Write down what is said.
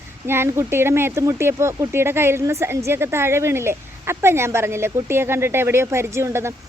ഞാൻ കുട്ടിയുടെ മേത്ത് മുട്ടിയപ്പോൾ കുട്ടിയുടെ കയ്യിൽ നിന്ന് സഞ്ചിയൊക്കെ താഴെ വീണില്ലേ? അപ്പം ഞാൻ പറഞ്ഞില്ലേ കുട്ടിയെ കണ്ടിട്ട് എവിടെയോ പരിചയമുണ്ടെന്ന്.